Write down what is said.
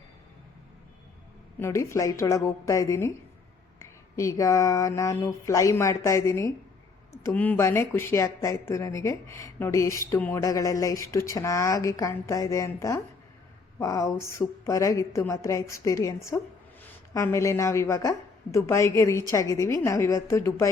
ನೋಡಿ, ಫ್ಲೈಟ್ ಒಳಗೆ ಹೋಗ್ತಾ ಇದ್ದೀನಿ. ಈಗ ನಾನು ಫ್ಲೈ ಮಾಡ್ತಾ ಇದ್ದೀನಿ. ತುಂಬಾ ಖುಷಿ ಆಗ್ತಾ ಇತ್ತು ನನಗೆ. ನೋಡಿ, ಎಷ್ಟು ಮೋಡಗಳೆಲ್ಲ ಎಷ್ಟು ಚೆನ್ನಾಗಿ ಕಾಣ್ತಾ ಇದೆ ಅಂತ. ವಾವ್, ಸೂಪರಾಗಿತ್ತು ಮಾತ್ರ ಎಕ್ಸ್ಪೀರಿಯನ್ಸು. ಆಮೇಲೆ ನಾವಿವಾಗ ದುಬೈಗೆ ರೀಚ್ ಆಗಿದ್ದೀವಿ. ನಾವಿವತ್ತು ದುಬೈ.